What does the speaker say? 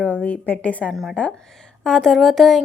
అవి పెట్టేసాను అనమాట. ఆ తర్వాత.